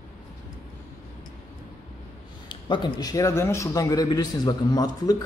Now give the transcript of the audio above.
Bakın işe yaradığını şuradan görebilirsiniz. Bakın matlık.